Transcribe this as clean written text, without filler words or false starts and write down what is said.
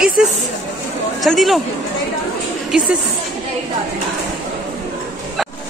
Kisses जल्दी लो, kisses.